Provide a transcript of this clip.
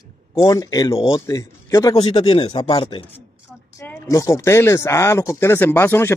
Con elote. ¿Qué otra cosita tienes aparte? Cócteles. Los cócteles. Ah, los cócteles en vaso, ¿no?